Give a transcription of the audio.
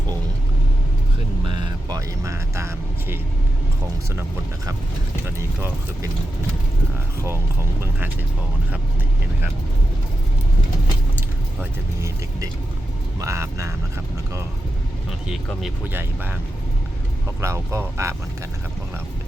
โขง ขึ้นมาปล่อยมาตามเขตของชนบทนะครับ ตอนนี้ก็คือเป็น คลองของเมืองหาดทรายฟองนะครับนี่เห็นไหมครับ ก็จะมีเด็กๆมาอาบน้ำนะครับ แล้วก็บางทีก็มีผู้ใหญ่บ้าง พวกเราก็อาบเหมือนกันนะครับ พวกเรา